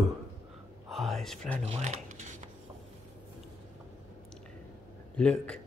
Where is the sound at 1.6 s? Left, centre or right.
Right.